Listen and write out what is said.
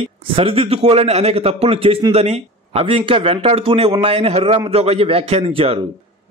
సరిదిద్దుకోలేని అనేక తప్పులను చేసిందని, అవి ఇంకా వెంటాడుతూనే ఉన్నాయని హరిరామ జోగయ్య వ్యాఖ్యానించారు.